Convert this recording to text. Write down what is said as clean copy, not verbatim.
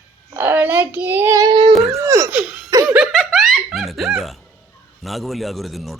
ಒಳಗೆ. ನಿನ್ನ ಗಂಗಾ ನಾಗವಲ್ಲಿ ಆಗಿರೋದನ್ನ ನೋಡು.